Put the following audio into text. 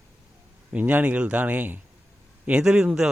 விஞ்ஞானிகள் தானே. எதிலிருந்து?